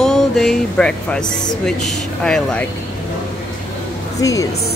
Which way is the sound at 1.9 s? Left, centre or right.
Centre.